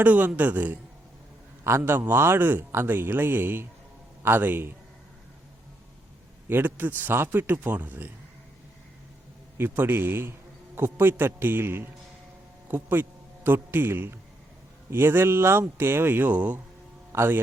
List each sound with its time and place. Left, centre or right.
0.0 s speech: right
1.6 s speech: right
6.5 s speech: right
9.6 s a man's voice: right
17.1 s a man's voice: right